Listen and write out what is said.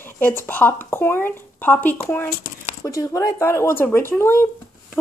It's popcorn, poppycorn, which is what I thought it was originally.